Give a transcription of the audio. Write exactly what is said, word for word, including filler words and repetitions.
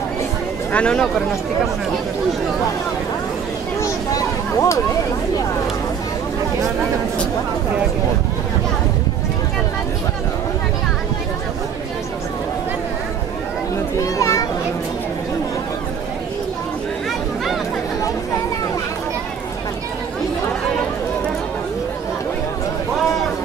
Ah, no, no, però no estic amb una altra. Molt bé, Laia. No, no, no, no. Queda, queda. No, tio, jo he dormit, però no.